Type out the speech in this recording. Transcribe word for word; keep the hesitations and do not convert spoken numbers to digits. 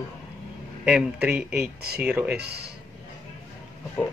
M three eight zero S. Opo.